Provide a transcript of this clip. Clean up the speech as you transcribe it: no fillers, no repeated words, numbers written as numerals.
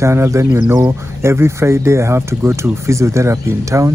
Channel, then you know every Friday I have to go to physiotherapy in town.